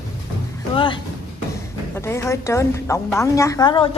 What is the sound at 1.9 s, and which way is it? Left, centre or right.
A woman's voice, centre.